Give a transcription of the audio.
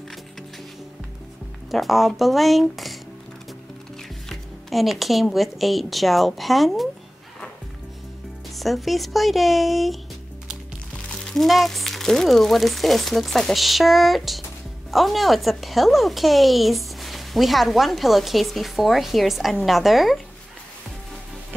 They're all blank. And it came with a gel pen. Sophie's Playday. Next, ooh, what is this? Looks like a shirt. Oh no, it's a pillowcase. We had one pillowcase before. Here's another.